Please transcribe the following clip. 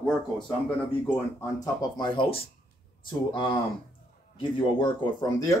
Workout. So I'm going to be going on top of my house to give you a workout from there.